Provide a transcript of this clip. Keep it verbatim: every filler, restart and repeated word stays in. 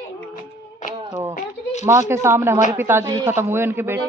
तो माँ के सामने हमारे पिताजी भी खत्म हुए, उनके बेटे।